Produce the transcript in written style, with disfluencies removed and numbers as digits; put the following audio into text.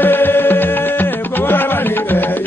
Kó wá bá níbẹ̀.